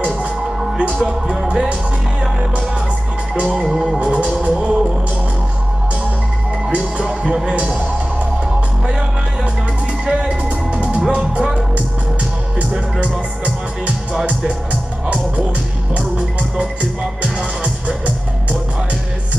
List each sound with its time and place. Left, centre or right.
1.3 s music: centre
3.3 s music: right
6.7 s music: right
7.5 s a man's voice: right
10.1 s music: right